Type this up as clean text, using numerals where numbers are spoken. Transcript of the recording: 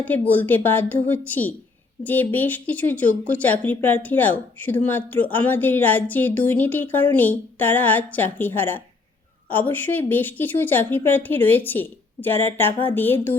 বলতে বাধ্য হচ্ছি যে বেশ কিছু যোগ্য চাকরি প্রার্থীরাও শুধুমাত্র আমাদের রাজ্যে দুর্নীতির কারণেই তারা আজ চাকরিহারা। অবশ্যই বেশ কিছু চাকরি প্রার্থী রয়েছে যারা টাকা দিয়ে।